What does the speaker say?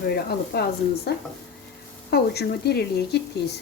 Böyle alıp ağzınıza havucunu diriliğe gittiyse.